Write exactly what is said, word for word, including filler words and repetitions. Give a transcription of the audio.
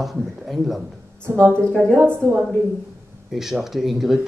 Machen mit England? Co mám teďka dělat s tou Anglií? Ich sagte Ingrid,